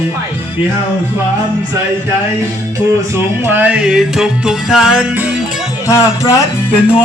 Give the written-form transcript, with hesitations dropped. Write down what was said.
ที่เฮาความใส่ใจ ผู้สูงวัยทุกทุกๆท่าน ภาครัฐเป็นห่วง